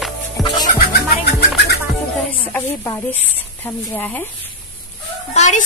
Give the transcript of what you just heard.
हमारे घर के पास। तो गाइस अभी बारिश थम गया है। बारिश।